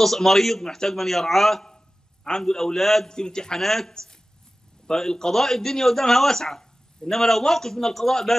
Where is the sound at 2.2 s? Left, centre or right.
Left.